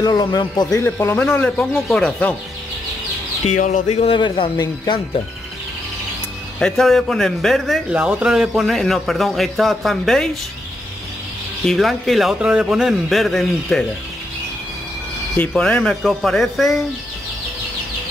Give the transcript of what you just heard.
Lo mejor posible, por lo menos le pongo corazón. Y os lo digo de verdad, me encanta. Esta la voy a poner en verde, la otra la voy a poner, no, perdón, esta está en beige y blanca y la otra la voy a poner en verde entera. Y ponerme qué os parece.